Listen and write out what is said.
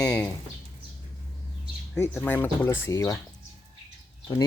เฮ้ยทำไมมันคนละสีวะ ตัวนี้